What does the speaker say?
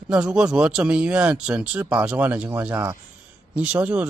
那如果说这枚1元真值80万的情况下，你小舅。